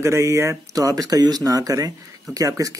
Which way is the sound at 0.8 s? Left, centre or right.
Right.